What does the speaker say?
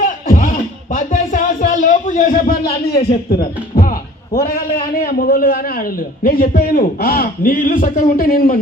18 సంవత్సరాల లోపు చేసే పనులు అన్ని చేసేస్తున్నారు. కూరగాయలు కానీ మొగోళ్ళు కానీ ఆడలు. నేను చెప్పేది నువ్వు నీ ఇల్లు చక్కగా ఉంటే నేను.